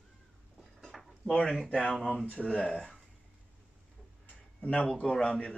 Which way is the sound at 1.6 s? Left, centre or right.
Left.